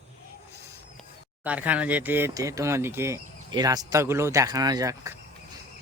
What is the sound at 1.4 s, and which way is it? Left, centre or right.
Speech, centre.